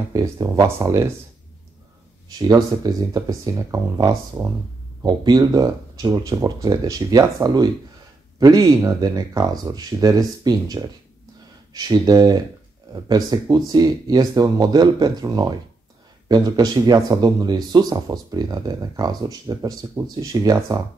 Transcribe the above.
Că este un vas ales și el se prezintă pe sine ca un vas, ca o pildă celor ce vor crede. Și viața lui plină de necazuri și de respingeri și de persecuții este un model pentru noi. Pentru că și viața Domnului Isus a fost plină de necazuri și de persecuții și viața